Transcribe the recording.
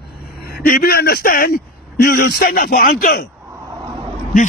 If you understand, you should stand up for uncle. You